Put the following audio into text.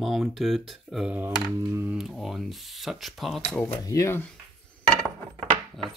Mounted on such parts over here. That's